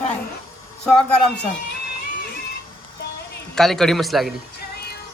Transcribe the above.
100 ગરમ છે. કાલે કઢી મસ્ત લાગેલી.